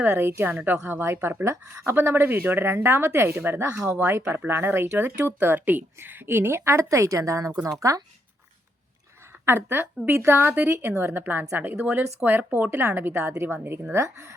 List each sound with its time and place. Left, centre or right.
0.1 s a woman's voice: right
0.4 s a woman's voice: right
4.2 s speech: centre
4.4 s a woman's voice: right
9.5 s a woman's voice: right
13.9 s speech: right